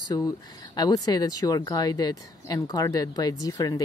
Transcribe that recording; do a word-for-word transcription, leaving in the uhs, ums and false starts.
So I would say that you are guided and guarded by different.